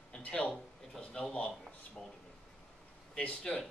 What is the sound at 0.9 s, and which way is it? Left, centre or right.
Speech, centre.